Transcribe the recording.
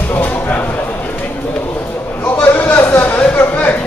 Jobba ur det Sebbe, det är perfekt!